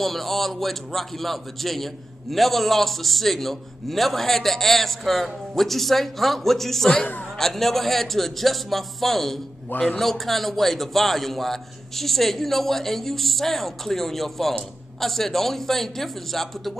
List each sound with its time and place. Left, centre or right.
0.0 s a man's voice: centre